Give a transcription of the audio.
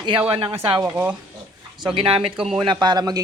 Ihawan ng asawa ko. So ginamit ko muna para maging